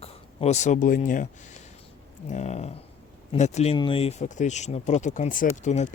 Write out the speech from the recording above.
Уособлення нетлінної, фактично, протоконцепту.